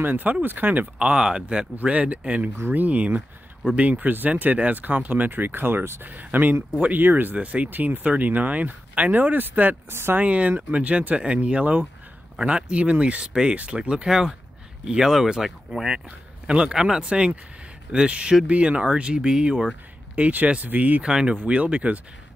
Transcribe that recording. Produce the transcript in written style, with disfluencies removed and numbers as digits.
And thought it was kind of odd that red and green were being presented as complementary colors. I mean, what year is this, 1839? I noticed that cyan, magenta, and yellow are not evenly spaced. Like, look how yellow is like, wah. And look, I'm not saying this should be an RGB or HSV kind of wheel, because